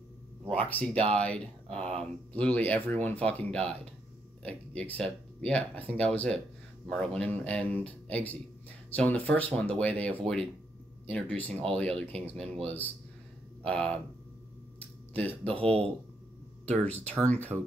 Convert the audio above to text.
Roxy died. Literally everyone fucking died. Except, yeah, I think that was it. Merlin and Eggsy. So in the first one, the way they avoided introducing all the other Kingsmen was the whole, there's a turncoat.